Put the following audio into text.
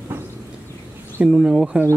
En una hoja de